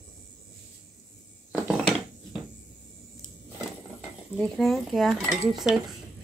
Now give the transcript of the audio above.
देख रहे हैं क्या अजीब सा एक।